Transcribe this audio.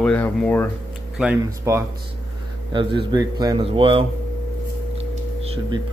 We have more climbing spots. There's this big plant as well. Should be.